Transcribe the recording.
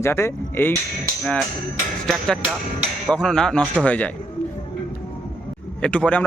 যাতে এই স্ট্রাকচারটা কখনো না নষ্ট হয়ে যায়। একটু পরে আমরা।